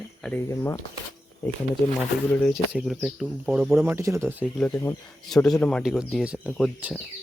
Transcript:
আর এই যে মা, এখানে যে মাটিগুলো রয়েছে সেগুলোকে একটু বড় বড় মাটি ছিল তো, সেগুলোকে এখন ছোটো ছোটো মাটি করে দিয়েছে, করছে।